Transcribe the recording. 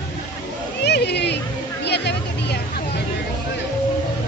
দিয়া যাবে তো দিয়া।